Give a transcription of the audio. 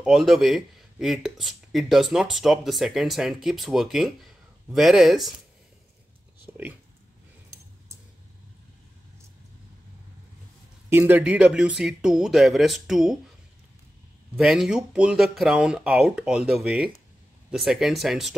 All the way, it does not stop, the second sand keeps working. Whereas, sorry, in the DWC2, the Everest 2, when you pull the crown out all the way, the second sand